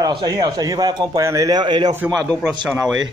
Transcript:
O Serginho vai acompanhando, ele é o filmador profissional aí.